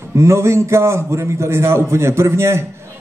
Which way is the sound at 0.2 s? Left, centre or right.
Right.